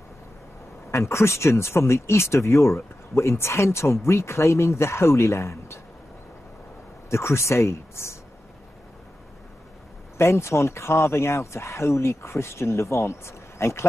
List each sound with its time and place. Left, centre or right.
0.9 s speech: left
7.1 s speech: left
10.1 s speech: left